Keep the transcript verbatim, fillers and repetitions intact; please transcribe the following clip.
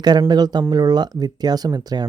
കറണ്ടുകൾ തമ്മിലുള്ള വ്യത്യാസം എത്രയാണ്?